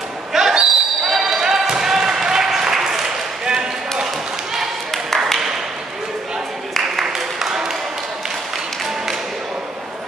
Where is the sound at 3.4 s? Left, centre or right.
Right.